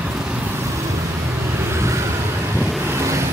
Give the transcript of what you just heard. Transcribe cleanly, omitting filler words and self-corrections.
(no speech)